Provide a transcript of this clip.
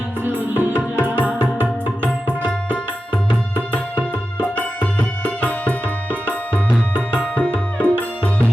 চলে যায়।